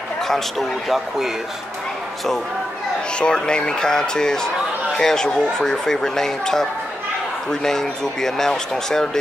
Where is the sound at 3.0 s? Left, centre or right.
Centre.